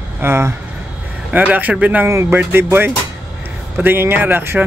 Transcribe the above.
Ang reaction bin ng birthday boy? Patingin nga reaction.